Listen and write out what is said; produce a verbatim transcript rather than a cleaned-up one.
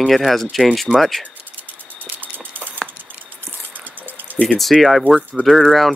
It hasn't changed much. You can see I've worked the dirt around.